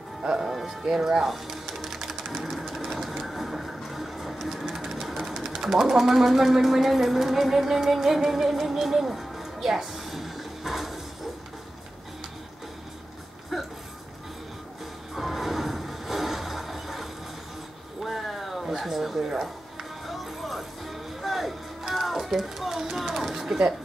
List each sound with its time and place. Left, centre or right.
0.4 s speech: centre
2.5 s sewing machine: centre
5.6 s speech: centre
13.5 s a sound: centre
15.1 s music: centre
18.0 s a sound: centre